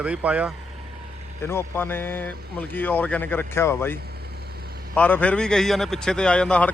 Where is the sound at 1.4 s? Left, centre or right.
Centre.